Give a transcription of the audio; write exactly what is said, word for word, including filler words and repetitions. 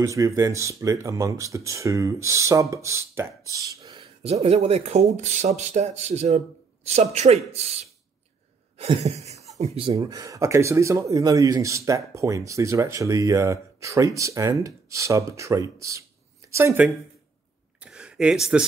We have then split amongst the two sub-stats. Is that, is that what they're called? Sub-stats? Is there a sub-traits? I'm using, okay, so these are not, even though they're using stat points, these are actually uh, traits and sub-traits. Same thing. It's the